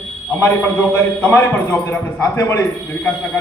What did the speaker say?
અમારી પણ જવાબદારી, તમારી પણ જવાબદારી, આપણે સાથે મળી વિકાસના.